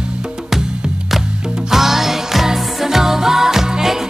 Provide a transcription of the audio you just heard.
Hi Casanova.